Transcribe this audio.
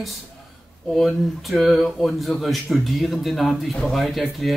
Und unsere Studierenden haben sich bereit erklärt,